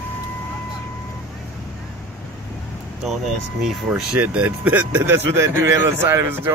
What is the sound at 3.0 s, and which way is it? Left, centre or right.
Speech, centre.